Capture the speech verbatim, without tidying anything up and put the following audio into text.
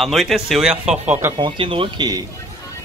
Anoiteceu e a fofoca continua aqui.